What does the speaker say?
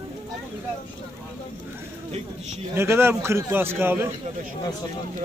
Ne kadar bu kırık baskı abi?